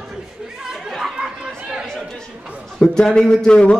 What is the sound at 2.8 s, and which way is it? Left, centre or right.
A man's voice, centre.